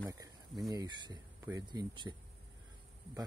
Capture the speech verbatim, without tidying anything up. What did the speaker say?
Mniejszy, pojedynczy.